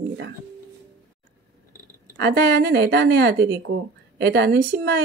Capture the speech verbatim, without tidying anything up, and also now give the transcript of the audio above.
아다야는 에단의 아들이고 에단은 심마의